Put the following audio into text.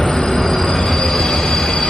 (no speech)